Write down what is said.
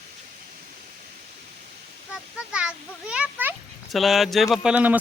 पप्पा, बाग बघूया आपण. चला, जय बाप्पाला नमस्कार.